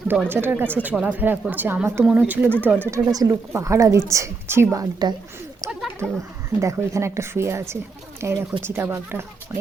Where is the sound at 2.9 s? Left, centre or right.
Right.